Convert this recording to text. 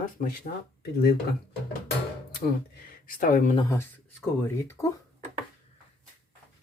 Смачна підливка. От. Ставимо на газ сковорідку.